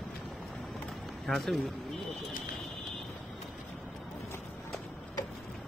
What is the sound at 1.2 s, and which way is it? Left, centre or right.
Speech, centre.